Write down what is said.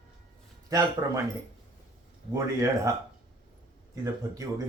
त्याचप्रमाणे गोड येढा, तिथं फकी वगैरे.